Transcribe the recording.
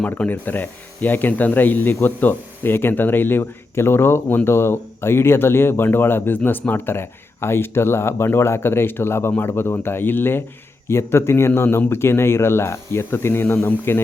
ಮಾಡ್ಕೊಂಡಿರ್ತಾರೆ. ಯಾಕೆಂತಂದರೆ ಇಲ್ಲಿ ಗೊತ್ತು, ಏಕೆಂತಂದರೆ ಇಲ್ಲಿ ಕೆಲವರು ಒಂದು ಐಡಿಯಾದಲ್ಲಿ ಬಂಡವಾಳ ಬಿಸ್ನೆಸ್ ಮಾಡ್ತಾರೆ. ಇಷ್ಟೆಲ್ಲ ಬಂಡವಾಳ ಹಾಕಿದ್ರೆ ಇಷ್ಟು ಲಾಭ ಮಾಡ್ಬೋದು ಅಂತ. ಇಲ್ಲಿ ಎತ್ತುತ್ತೀನಿ ಅನ್ನೋ ನಂಬಿಕೆನೇ ಇರಲ್ಲ, ಎತ್ತುತ್ತೀನಿ ಅನ್ನೋ ನಂಬಿಕೆನೇ.